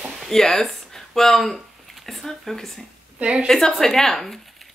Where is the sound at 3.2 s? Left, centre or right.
Right.